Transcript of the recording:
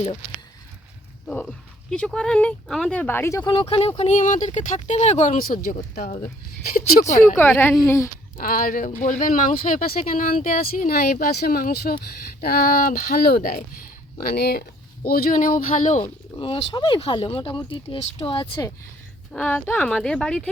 তো কিছু করার নেই, আমাদের বাড়ি যখন ওখানে, ওখানেই আমাদেরকে থাকতে হবে, গরম সহ্য করতে হবে, কিছু করার নেই। আর বলবেন মাংস এপাশে কেন আনতে আসি না, এপাশে মাংসটা ভালো দেয়, মানে ওজনেও ভালো, সবাই ভালো, মোটামুটি টেস্টও আছে। তো আমাদের বাড়ি থেকে।